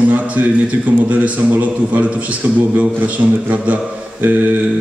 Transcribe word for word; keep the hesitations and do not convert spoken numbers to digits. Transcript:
Eksponaty, nie tylko modele samolotów, ale to wszystko byłoby okraszone, prawda,